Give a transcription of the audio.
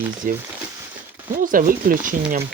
Ну, за виключенням.